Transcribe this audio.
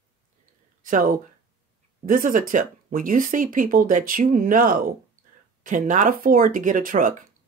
So this is a tip. When you see people that you know cannot afford to get a truck,